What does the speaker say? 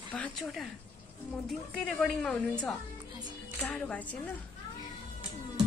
5वटा? म दिनकै रेकर्डिङमा हुनुहुन्छ, गाह्रो भएको छैन?